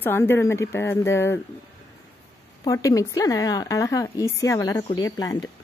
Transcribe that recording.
So அந்த மாதிரி இப்போ அந்த பாட்டி மிக்ஸில் அழகாக ஈஸியாக வளரக்கூடிய பிளான்ட்.